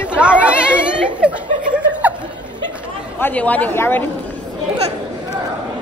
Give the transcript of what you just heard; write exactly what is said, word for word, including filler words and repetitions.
Watch it, watch it. Y'all ready? Okay.